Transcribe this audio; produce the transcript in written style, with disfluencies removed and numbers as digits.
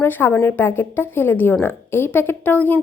সাবানের প্যাকেটটা ফেলে দিও না, এই প্যাকেটটাও কিন্তু।